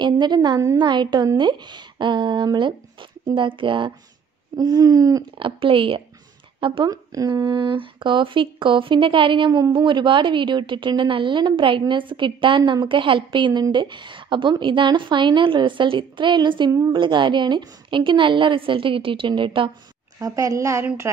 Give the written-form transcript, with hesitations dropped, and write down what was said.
എന്നിട്ട് നന്നായിട്ടൊന്ന് നമ്മൾ എന്താക്കുക, അപ്ലൈ ചെയ്യുക. അപ്പം കോഫീന്റെ കാര്യം ഞാൻ മുമ്പും ഒരുപാട് വീഡിയോ ഇട്ടിട്ടുണ്ട്. നല്ലോണം ബ്രൈറ്റ്നെസ് കിട്ടാൻ നമുക്ക് ഹെൽപ്പ് ചെയ്യുന്നുണ്ട്. അപ്പം ഇതാണ് ഫൈനൽ റിസൾട്ട്. ഇത്രയേ ഉള്ളൂ, സിമ്പിൾ കാര്യമാണ്. എനിക്ക് നല്ല റിസൾട്ട് കിട്ടിയിട്ടുണ്ട് കേട്ടോ. അപ്പോൾ എല്ലാവരും ട്രൈ.